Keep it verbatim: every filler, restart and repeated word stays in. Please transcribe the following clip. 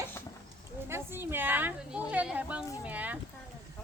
จังซี่แหม่ผู้เฮ็ดให้เบิ่งนี่แหม่